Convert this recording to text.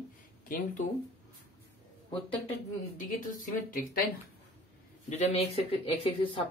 কিন্তু প্রত্যেকটা দিকে তো সিমেট্রিক, তাই না? যদি আমি এক্স এক্সিস।